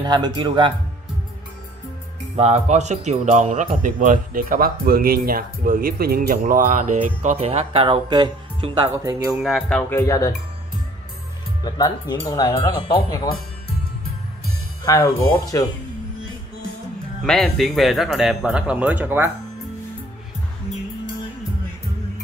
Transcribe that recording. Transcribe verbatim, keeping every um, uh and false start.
hai mươi ki lô gam và có sức chịu đòn rất là tuyệt vời để các bác vừa nghe nhạc vừa ghép với những dòng loa để có thể hát karaoke. Chúng ta có thể nghêu nga karaoke gia đình. Lực đánh những con này nó rất là tốt nha các bác. Hai hồi gỗ ốp sườn. Máy em chuyển về rất là đẹp và rất là mới cho các bác.